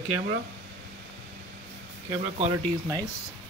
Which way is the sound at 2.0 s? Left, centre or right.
Right.